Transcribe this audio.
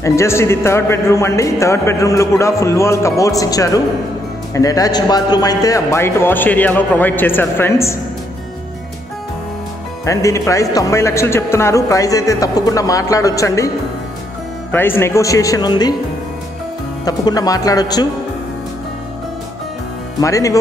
And just ఇది third bedroom అండి. Third బెడ్రూమ్లో కూడా full wall cupboards ఇచ్చారు. And attached bathroom అయితే బయట వాష్ ఏరియాలో ప్రొవైడ్ చేశారు ఫ్రెండ్స్. అండ్ దీని ప్రైస్ 90 లక్షలు చెప్తున్నారు. ప్రైస్ అయితే తప్పకుండా మాట్లాడొచ్చండి. ప్రైస్ నెగోషియేషన్ ఉంది, తప్పకుండా మాట్లాడొచ్చు. మరిన్ని